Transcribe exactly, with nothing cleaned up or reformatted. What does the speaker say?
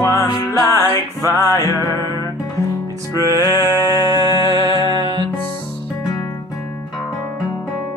One like fire, it spreads.